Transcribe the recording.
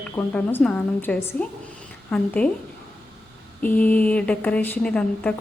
పెట్టుకుంటాను స్నానం చేసి, అంతే. ఈ డెకరేషన్ ఇదంతా.